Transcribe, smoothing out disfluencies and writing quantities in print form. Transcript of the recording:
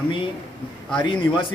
आम्ही आरी निवासी.